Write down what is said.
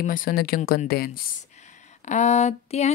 Masunog yung condense. At yan.